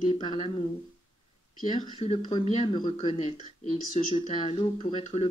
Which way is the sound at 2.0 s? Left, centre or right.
Centre.